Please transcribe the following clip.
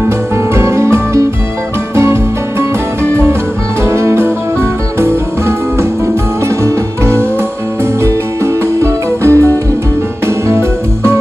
(no speech)